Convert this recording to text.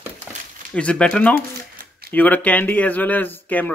Is it better now? You got a candy as well as camera.